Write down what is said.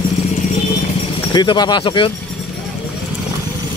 Dito papasok yun.